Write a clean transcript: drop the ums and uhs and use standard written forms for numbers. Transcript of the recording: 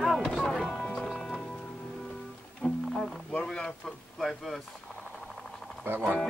Oh, sorry. What are we going to play first? That one.